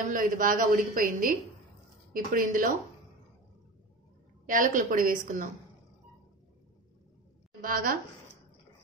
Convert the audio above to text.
ఇది బాగా ఉడికిపోయింది. ఇప్పుడు ఇందులో యాలకుల పొడి వేసుకుందాం. బాగా.